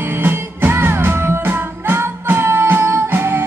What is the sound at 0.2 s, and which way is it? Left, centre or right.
Music, right.